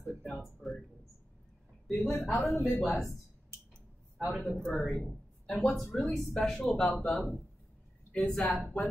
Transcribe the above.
McDowell's prairie voles. They live out in the Midwest, out in the prairie. And what's really special about them is that when